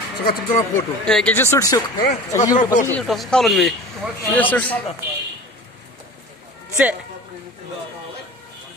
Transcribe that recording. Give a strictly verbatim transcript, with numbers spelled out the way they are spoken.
ژٕ کَتھ چھُکھ تُلان فوٹو؟ ہے کیٛاہ چھُ سُٹ سیُک۔ YouTubes YouTubes کھالُن مےٚ یہِ سُٹ ژےٚ۔